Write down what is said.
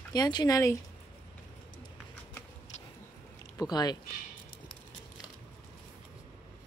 你要去哪里？不可以。